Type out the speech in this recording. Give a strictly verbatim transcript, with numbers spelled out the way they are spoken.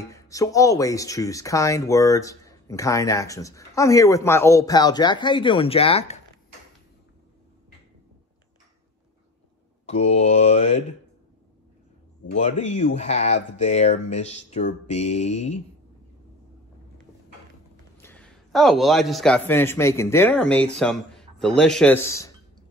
So always choose kind words and kind actions. I'm here with my old pal, Jack. How you doing, Jack? Good. What do you have there, Mister B? Oh, well, I just got finished making dinner. I made some delicious